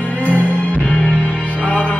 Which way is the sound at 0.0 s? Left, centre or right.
Left.